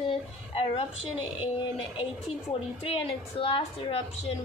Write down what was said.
Eruption in 1843, and its last eruption